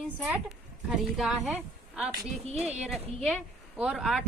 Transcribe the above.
Set खरीदा है। आप देखिए ये रखी है और 8।